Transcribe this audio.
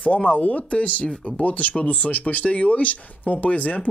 Forma outras produções posteriores, como por exemplo